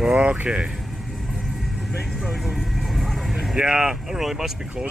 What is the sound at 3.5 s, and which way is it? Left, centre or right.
Speech, centre.